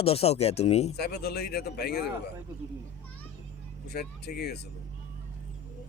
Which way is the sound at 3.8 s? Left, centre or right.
Left.